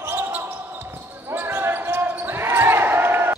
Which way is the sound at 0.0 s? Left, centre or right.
Right.